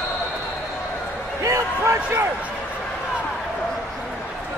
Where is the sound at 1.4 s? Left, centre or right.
Right.